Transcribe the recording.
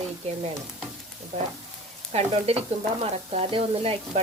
അറിയിക്കുകയും വേണം. അപ്പോൾ കണ്ടുകൊണ്ടിരിക്കുമ്പോൾ മറക്കാതെ ഒന്ന് ലൈക്ക്.